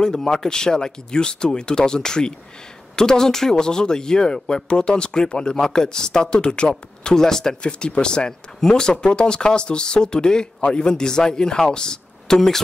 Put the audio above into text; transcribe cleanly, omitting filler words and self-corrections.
The market share like it used to in 2003. 2003 was also the year where Proton's grip on the market started to drop to less than 50%. Most of Proton's cars sold today are even designed in-house to mix.